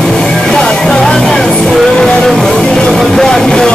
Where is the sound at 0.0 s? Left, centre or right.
Centre.